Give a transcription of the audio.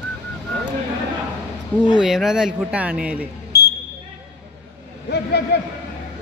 ऊ हेमराज दाइले खुट्टा हाने अहिले।